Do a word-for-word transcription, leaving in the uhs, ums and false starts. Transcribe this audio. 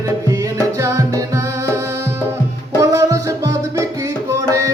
ভিয়েন জানে না, কলা রস বাঁধবে কি করে?